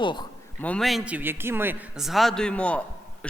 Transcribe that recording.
Моментів, які ми згадуємо.